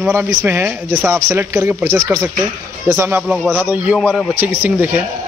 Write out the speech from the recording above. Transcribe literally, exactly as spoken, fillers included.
भी इसमें है, जैसा आप सेलेक्ट करके परचेस कर सकते हैं। जैसा मैं आप लोगों को बता दूँ, ये उम्र में बच्चे की सिंग देखें।